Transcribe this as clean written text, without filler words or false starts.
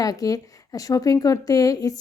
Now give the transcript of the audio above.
আগে শপিং করতে।